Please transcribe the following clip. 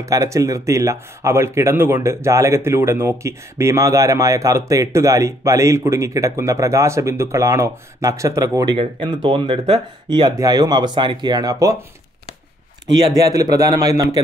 കരച്ചിൽ നിർത്തിയില്ല. അവൾ കിടന്നുകൊണ്ട് ജാലകത്തിലൂടെ നോക്കി. ഭീമാകാരമായ കറുത്ത എട്ടുകാലി വലയിൽ കുടുങ്ങിക്കിടക്കുന്ന പ്രകാശബിന്ദുക്കളാണോ നക്ഷത്രകോടികൾ എന്ന് തോന്നുന്നിടത്ത് ഈ അധ്യായവും അവസാനിക്കുകയാണ്. അപ്പോൾ ഈ അധ്യായത്തിൽ പ്രധാനമായും നമുക്ക്